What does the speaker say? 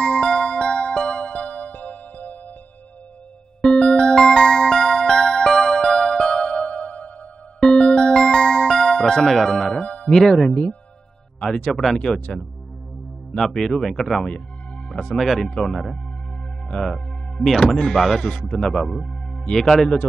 ప్రసన్న గారున్నారా? మీరెవరండి? అది చెప్పడానికే వచ్చాను. నా పేరు వెంకటరామయ్య. ప్రసన్న గారు ఇంట్లో ఉన్నారా? మీ అమ్మ నిన్ను బాగా చూసుకుంటుందా బాబు? ఏ కాలేజీలో?